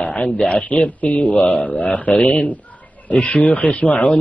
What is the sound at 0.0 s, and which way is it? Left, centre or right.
A man's voice, left.